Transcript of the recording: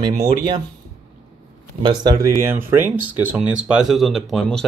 Memoria va a estar dividida en frames, que son espacios donde podemos